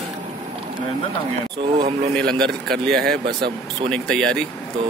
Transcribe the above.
सो हम लोग ने लंगर कर लिया है, बस अब सोने की तैयारी। तो।